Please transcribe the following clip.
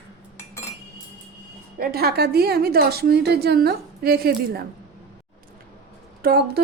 ঢাকা দিয়ে আমি 10 মিনিটের জন্য রেখে দিলাম। টক দই।